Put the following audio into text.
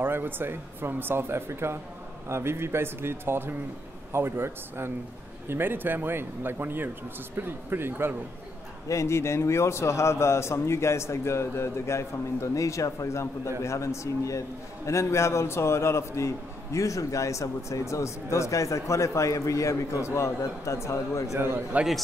I would say, from South Africa. We basically taught him how it works, and he made it to MOA in like 1 year, which is pretty, pretty incredible. Yeah, indeed. And we also have some new guys, like the guy from Indonesia, for example, that we haven't seen yet. And then we have also a lot of the usual guys, I would say, those guys that qualify every year because, wow, that's how it works. Yeah, like.